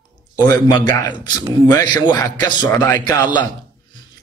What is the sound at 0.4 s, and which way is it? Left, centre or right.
Speech, centre.